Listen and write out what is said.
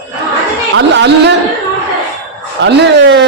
ಅಲ್ಲಿ ಅಲ್ಲಿ ಅಲ್ಲಿ.